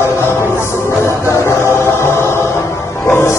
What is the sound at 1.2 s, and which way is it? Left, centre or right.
Choir, left.